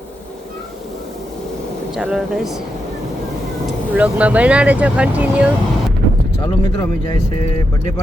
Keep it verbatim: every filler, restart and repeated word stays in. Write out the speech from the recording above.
તો ચાલો ગાઈસ, વ્લોગમાં બના રહેજો કન્ટિન્યુ. ચાલો મિત્રો, અમે જાય છે બર્થડે.